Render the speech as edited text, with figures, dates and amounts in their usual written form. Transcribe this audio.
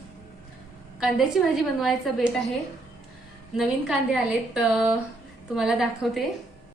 कांद्याची भाजी बनवायचा बेत आहे. नवीन कांदे आलेत, तुम्हाला दाखवते.